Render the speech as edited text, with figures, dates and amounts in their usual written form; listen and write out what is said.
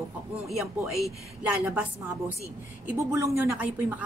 Kung iyan po ay lalabas, mga bossing. Ibubulong nyo na kayo po'y